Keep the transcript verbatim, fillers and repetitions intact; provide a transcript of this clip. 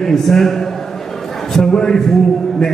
الإنسان فوارف.